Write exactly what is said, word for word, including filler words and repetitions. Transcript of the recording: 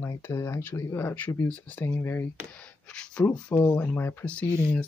Like the actually attributes of staying very fruitful in my proceedings.